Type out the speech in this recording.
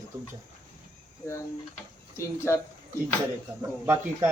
तुमच्या? 3-4. 3-4 एकर. बाकी काय?